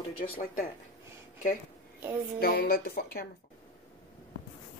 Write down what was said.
Just like that. Okay? Don't let the camera fall.